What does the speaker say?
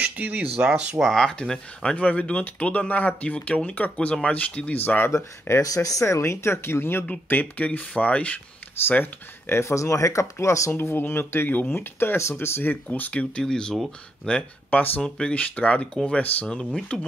Estilizar a sua arte, né? A gente vai ver durante toda a narrativa que a única coisa mais estilizada é essa excelente aqui linha do tempo que ele faz, certo? Fazendo uma recapitulação do volume anterior. Muito interessante esse recurso que ele utilizou, né? Passando pela estrada e conversando. Muito bom.